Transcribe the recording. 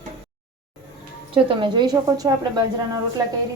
જો તમે જોઈ શકો છો, આપણે બાજરાના રોટલા કઈ રીતે.